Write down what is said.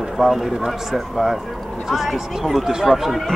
Violated and upset by just this total disruption.